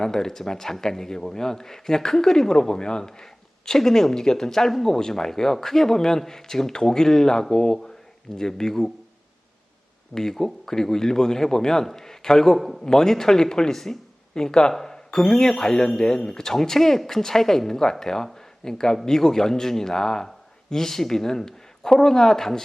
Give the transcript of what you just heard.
한다 그랬지만 잠깐 얘기해 보면, 그냥 큰 그림으로 보면 최근에 움직였던 짧은 거 보지 말고요. 크게 보면 지금 독일하고 이제 미국 그리고 일본을 해보면 결국 monetary policy, 그러니까 금융에 관련된 그 정책에 큰 차이가 있는 것 같아요. 그러니까 미국 연준이나 ECB는 코로나 당시